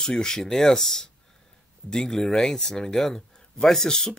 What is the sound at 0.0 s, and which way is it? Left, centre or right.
Speech, centre.